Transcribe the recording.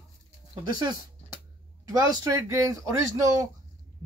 So this is 12 straight grains original.